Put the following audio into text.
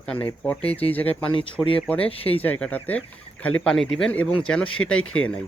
নেই। পটে যেই জায়গায় পানি ছড়িয়ে পড়ে সেই জায়গাটাতে খালি পানি দিবেন এবং যেন সেটাই খেয়ে নেয়।